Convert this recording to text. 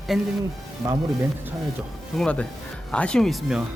엔딩 마무리 멘트 쳐야죠. 정글아들 아쉬움이 있으면.